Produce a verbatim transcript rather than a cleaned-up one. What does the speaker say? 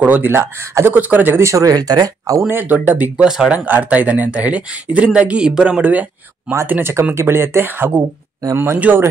ಕೊಡೋದಿಲ್ಲ. ಅದಕ್ಕೋಸ್ಕರ ಜಗದೀಶ್ ಅವರು ಹೇಳ್ತಾರೆ, ಅವನೇ ದೊಡ್ಡ ಬಿಗ್ ಬಾಸ್ ಆಡಂಗ್ ಆಡ್ತಾ ಇದ್ದಾನೆ ಅಂತ ಹೇಳಿ. ಇದರಿಂದಾಗಿ ಇಬ್ಬರ ನಡುವೆ ಮಾತಿನ ಚಕಮಕಿ ಬೆಳೆಯುತ್ತೆ. ಹಾಗೂ ಮಂಜು ಅವರು.